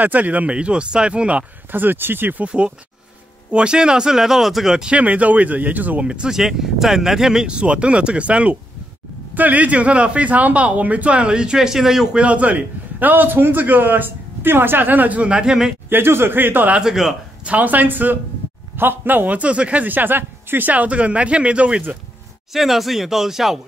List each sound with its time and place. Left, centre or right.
0.0 s speech: right
1.7 s speech: right
2.4 s speech: right; by 4.7 s centre
4.7 s speech: right
6.0 s speech: centre
9.3 s speech: right; by 12.2 s centre
12.2 s a man's voice: right
15.9 s speech: right
16.8 s speech: centre
17.4 s a man's voice: right
20.7 s speech: right
22.5 s speech: centre